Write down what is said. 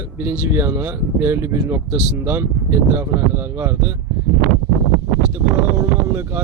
Birinci Viyana belirli bir noktasından etrafına kadar vardı. İşte buralar ormanlık.